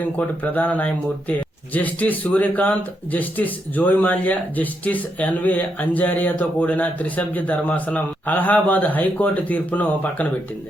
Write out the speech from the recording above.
Court ప్రధాన న్యాయమూర్తి justice Suryakant, justice Joymalya, justice NV అంజారియాతో కూడిన త్రిసభ్య ధర్మాసనం అలహాబాద్ హైకోర్టు తీర్పును పక్కన పెట్టింది.